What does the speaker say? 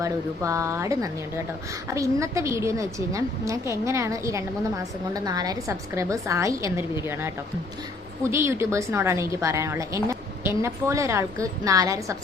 ഒരുപാട് നന്ദിയുണ്ട് കേട്ടോ. അപ്പോൾ ഇന്നത്തെ വീഡിയോ എന്ന് വെച്ച് കഴിഞ്ഞാൽ ഞങ്ങൾക്ക് എങ്ങനെയാണ് ഈ 2-3 മാസം കൊണ്ട് 4000 സബ്സ്ക്രൈബേഴ്സ് ആയി എന്നൊരു വീഡിയോ ആണ് കേട്ടോ. പുതിയ യൂട്യൂബേഴ്സിനോടാണ് എനിക്ക് പറയാനുള്ളത്. എന്നെപ്പോലെ ഒരാൾക്ക് 4000.